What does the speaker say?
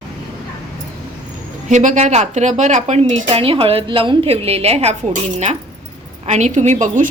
हे बघा, रात्रभर आपण मीठ आणि हळद लावून ठेवलेल्या ह्या फोडींना आणि तुम्ही बघू.